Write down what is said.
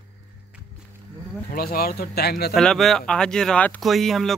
थोड़ा सा और तो टाइम रहता। मतलब आज रात को ही हम लोग।